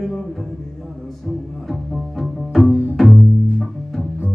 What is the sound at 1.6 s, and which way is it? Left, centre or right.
Music, centre.